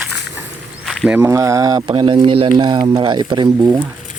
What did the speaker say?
May mga pangilan nila na marami pa rin bunga.